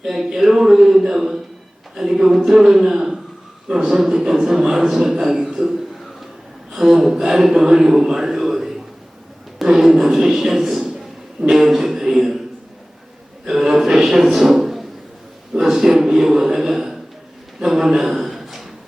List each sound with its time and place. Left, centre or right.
0.0 s a man's voice: centre
13.4 s a man's voice: centre
14.3 s a sound: centre